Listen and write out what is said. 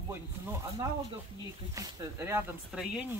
Бойницы, но аналогов ей каких-то рядом строений.